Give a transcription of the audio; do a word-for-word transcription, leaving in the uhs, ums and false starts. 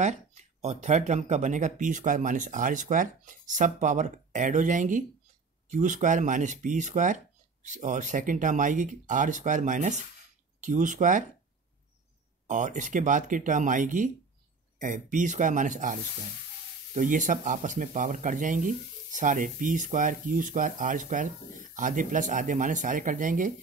और third term का बनेगा P square minus R square. सब पावर ऐड हो जाएंगी, Q square minus P square और सेकंड टर्म आएगी R square minus Q square और इसके बाद की टर्म आएगी P square minus R square. तो ये सब आपस में पावर कट जाएंगी, सारे P square Q square R square आधे प्लस आधे माइनस सारे कट जाएंगे।